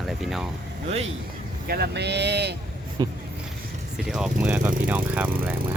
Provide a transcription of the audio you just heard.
อะไรพี่น้อง เฮ้ย กะละแม สิได้ออกเมือก่อนพี่น้อง ค่ำแล้ว เมือ